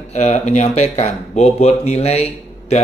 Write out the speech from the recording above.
Menyampaikan bobot nilai.